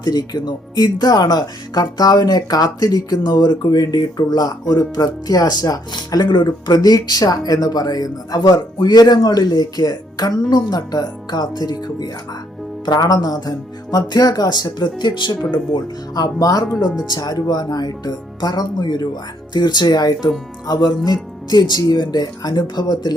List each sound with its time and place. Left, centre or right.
0.0 s speech: left
15.4 s speech: left
16.1 s speech: left